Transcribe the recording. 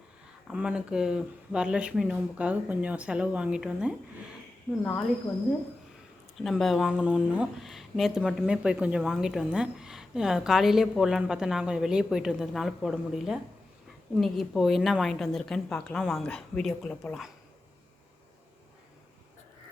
அம்மனுக்கு வரலட்சுமி நோம்புக்காக கொஞ்சம் செலவு வாங்கிட்டு வந்தேன். இன்னும் நாளைக்கு வந்து நம்ம வாங்கணும். இன்னும் நேற்று மட்டுமே போய் கொஞ்சம் வாங்கிட்டு வந்தேன். காலையிலே போடலான்னு பார்த்தா நான் கொஞ்சம் வெளியே போயிட்டு வந்ததுனால போட முடியல. இன்றைக்கி இப்போது என்ன வாங்கிட்டு வந்திருக்கேன்னு பார்க்கலாம், வாங்க வீடியோக்குள்ளே போகலாம்.